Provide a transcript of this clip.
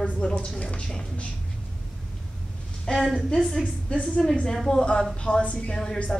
Was little to no change. And this is an example of policy failures that